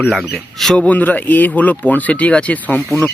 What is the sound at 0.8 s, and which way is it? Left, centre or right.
Speech, left.